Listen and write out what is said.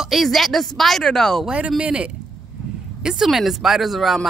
Is that the spider though? Wait a minute. It's too many spiders around my